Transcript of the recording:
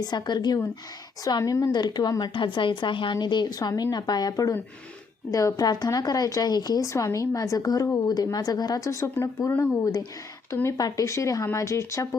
साखर घेऊन स्वामी मंदिर किंवा मठात जायचं आहे आणि स्वामींना पाया पडून प्रार्थना करायची आहे की हे स्वामी, माझं घर होऊ दे, माझं घराचं स्वप्न पूर्ण होऊ दे, तुम्ही पाठीशी राहा, माझी इच्छा.